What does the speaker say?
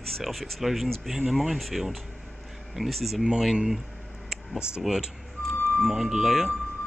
Set off explosions being a minefield. And this is a mine, what's the word? Minelayer?